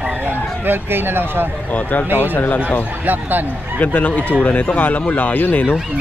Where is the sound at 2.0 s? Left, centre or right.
Right.